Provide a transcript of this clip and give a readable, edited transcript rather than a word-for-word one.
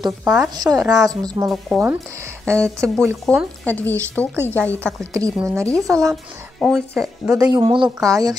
До фаршу разом з молоком, цибульку 2 штуки, я її також дрібно нарізала. Ось, додаю молока,